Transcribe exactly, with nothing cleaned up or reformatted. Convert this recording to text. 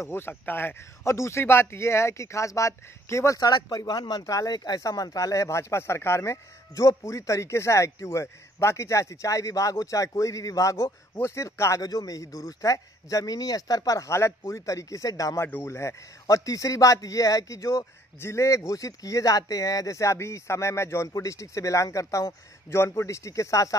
हो सकता है। और दूसरी बात यह है कि खास बात, केवल सड़क परिवहन मंत्रालय एक ऐसा मंत्रालय है भाजपा सरकार में जो पूरी तरीके से एक्टिव है। बाकी चाहे सिंचाई विभाग हो चाहे कोई भी विभाग हो, वो सिर्फ कागजों में ही दुरुस्त है, ज़मीनी स्तर पर हालत पूरी तरीके से डामाडोल है। और तीसरी बात यह है कि जो ज़िले घोषित किए जाते हैं, जैसे अभी इस समय मैं जौनपुर डिस्ट्रिक्ट से बिलोंग करता हूँ, जौनपुर डिस्ट्रिक्ट के साथ साथ।